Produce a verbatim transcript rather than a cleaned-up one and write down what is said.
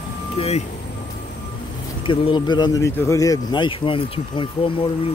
Okay. Get a little bit underneath the hood here. Nice running two point four motor in it.